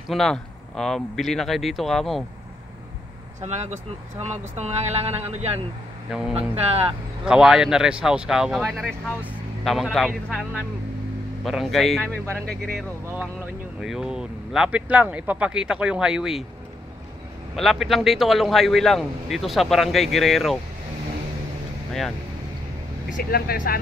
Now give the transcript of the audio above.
Mo na. Bili na kayo dito kamo. Sa mga gustong nangangailangan ng ano diyan, Yung pagka kawayan na rest house kamo. Kawayan na rest house. Tamang Pumunta lang kayo dito sa ano namin, Barangay. Site namin, Barangay Guerrero, Bauang La Union. Ayun. Lapit lang. Ipapakita ko yung highway. Malapit lang dito, along highway lang. Dito sa Barangay Guerrero. Ayan. Visit lang kayo sa ano.